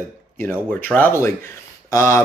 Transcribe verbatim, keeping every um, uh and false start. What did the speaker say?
you know, we're traveling. Um,